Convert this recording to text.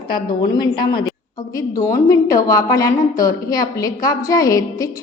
आता 2 मिनिटांमध्ये, अगदी 2 मिनिटं वाफ आल्यानंतर हे आपले काप जे आहेत ते.